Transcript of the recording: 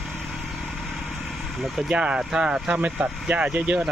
แล้วก็หญ้าถ้าไม่ตัดหญ้าเยอะๆนะ